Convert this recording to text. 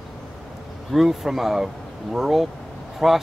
Grew from a rural